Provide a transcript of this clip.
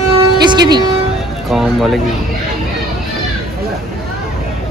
किसकी थी? काम वाले की।